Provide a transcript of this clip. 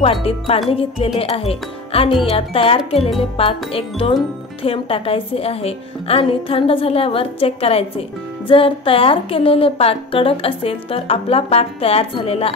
वाटीत पाणी घेतलेले आहे आणि यात तयार केलेले पाक 1-2 थेंब टाकायचे आहे आणि थंड झाल्यावर चेक करायचे. जर तयार केलेले पाक कडक असेल तर आपला पाक तयार झालेला.